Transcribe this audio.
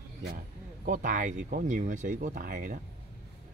Dạ. Có tài thì có nhiều nghệ sĩ có tài đó.